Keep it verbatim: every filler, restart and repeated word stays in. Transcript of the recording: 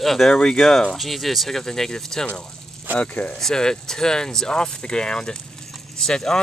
Up. There we go. What you need to do is hook up the negative terminal. Okay. So it turns off the ground, set on.